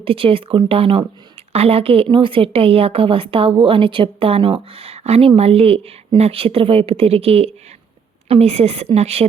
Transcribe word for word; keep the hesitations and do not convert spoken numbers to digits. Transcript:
చేసుకుంటాను. అలాగే నువ్వు సెట్ అయ్యాక వస్తావు అని చెప్తాను అని మళ్ళీ నక్షత్ర వైపు తిరిగి, మిసెస్ నక్షత్ర.